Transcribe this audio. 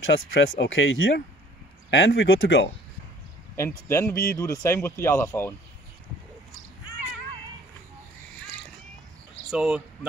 Just press OK here and we're good to go. And then we do the same with the other phone. So